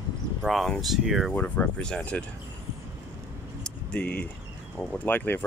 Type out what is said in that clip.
Bronze here would have represented the, or would likely have